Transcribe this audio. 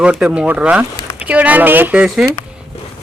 కొట్టే మోటరా చూడండి. అలా పెట్టేసి.